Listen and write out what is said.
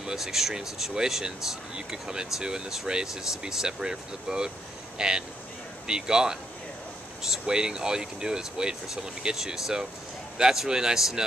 Most extreme situations you could come into in this race is to be separated from the boat and be gone. Just waiting, all you can do is wait for someone to get you. So that's really nice to know.